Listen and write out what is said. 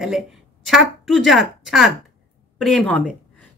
তাহলে ছাদ টু ছাদ প্রেম হবে।